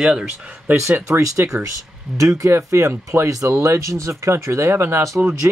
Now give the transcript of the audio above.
The others. They sent 3 stickers. Duke FM plays the Legends of Country. They have a nice little